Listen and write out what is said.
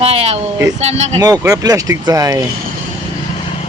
काय अहो, सांग नका. मोकळं प्लॅस्टिकचं आहे.